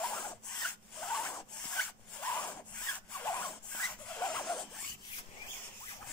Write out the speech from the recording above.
(no speech)